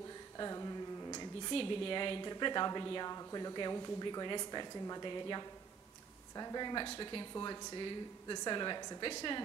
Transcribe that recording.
Visibili e interpretabili a quello che è un pubblico inesperto in materia. So I'm very much looking forward to the solo exhibition.